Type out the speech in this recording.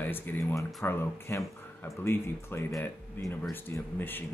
Guys getting one. Carlo Kemp, I believe he played at the University of Michigan.